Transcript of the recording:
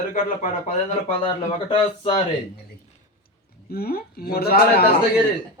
ఎరుకట్ల పాట 1516లో ఒకటోసారి. దస్తగిరి.